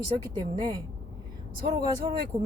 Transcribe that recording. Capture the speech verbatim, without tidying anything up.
있었기 때문에 서로가 서로의 고민.